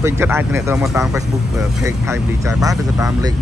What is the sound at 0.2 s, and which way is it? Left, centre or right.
Speech, centre.